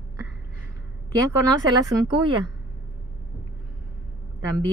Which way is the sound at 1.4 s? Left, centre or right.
Centre.